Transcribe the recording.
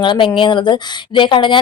എങ്ങനെയാന്നുള്ളത് ഇതേ കണ്ട ഞാൻ.